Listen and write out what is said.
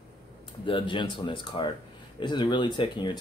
The gentleness card. This is really taking your